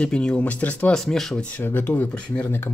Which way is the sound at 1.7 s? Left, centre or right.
Left.